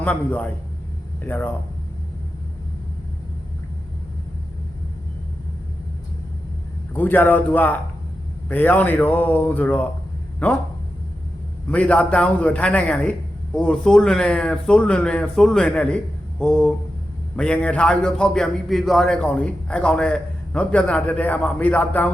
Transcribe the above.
မှတ်မိသွားပြီ။အဲကြတော့အခုကြတော့ तू ကဘယ်ရောက်နေတော့ဆိုတော့နော်မေသာတန်းဆိုထိုင်းနိုင်ငံလေဟိုစိုးလွင်လွင်စိုးလွင်လွင်စိုးလွင်နဲ့လေဟိုမယငယ်ထားပြီးတော့ဖောက်ပြန်ပြီးပြေးသွားတဲ့ကောင်လေအဲကောင်နဲ့နော်ပြဿနာတက်တဲ့အမှအမေသာတန်း။